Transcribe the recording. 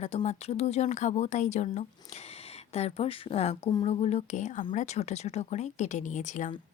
তো মাত্র দুজন খাবো, তাই জন্য। তারপর কুমড়োগুলোকে আমরা ছোট ছোট করে কেটে নিয়েছিলাম।